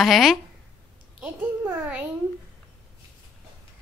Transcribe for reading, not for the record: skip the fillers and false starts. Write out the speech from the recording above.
है? It is mine.